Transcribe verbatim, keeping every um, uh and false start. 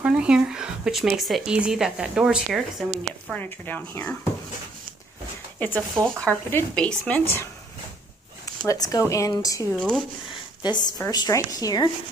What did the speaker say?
Corner here, which makes it easy that that door's here because then we can get furniture down here. It's a full carpeted basement. Let's go into this first right here.